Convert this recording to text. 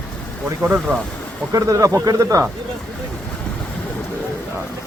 ഓടിക്കോട്ടെ, പൊക്കെടുത്തിട്ടാ, പൊക്കെടുത്തിട്ടാ.